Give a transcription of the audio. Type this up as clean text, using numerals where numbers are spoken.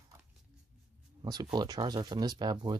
Unless we pull a Charizard from this bad boy,